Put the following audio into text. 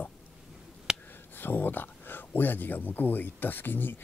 そうだ、親父が向こうへ行った隙に。